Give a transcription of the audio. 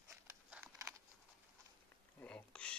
Oxy.